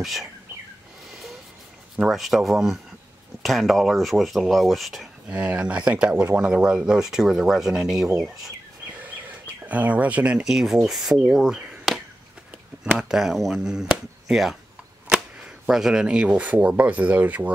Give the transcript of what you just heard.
The rest of them, $10 was the lowest, and I think that was one of the those two are the Resident Evils. Resident Evil 4, not that one. Yeah, Resident Evil 4. Both of those were